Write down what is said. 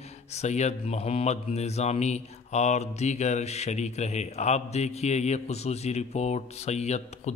सैयद मोहम्मद निज़ामी और दीगर शरीक रहे। आप देखिए ये खुसूसी रिपोर्ट सैयद।